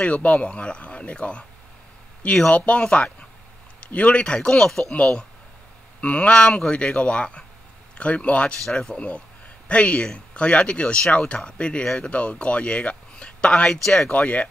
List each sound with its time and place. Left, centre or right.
0.0 s speech: left
2.5 s speech: left; by 4.9 s centre
5.9 s speech: left
8.6 s speech: centre
11.8 s speech: centre
12.1 s speech: left
13.1 s a sound: left
14.0 s speech: left